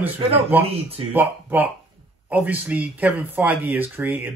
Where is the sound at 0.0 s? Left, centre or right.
Right.